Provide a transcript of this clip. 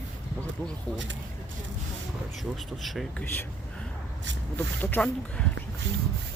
Може, дуже холодно. Коротше, ось тут ще якийсь водопостачальник. Чи книга.